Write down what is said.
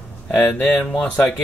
And then once I get